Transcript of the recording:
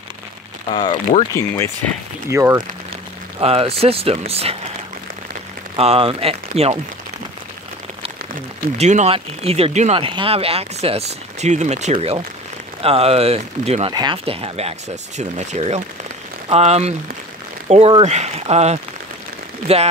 Working with your systems, you know, do not have access to the material, do not have to have access to the material, or that.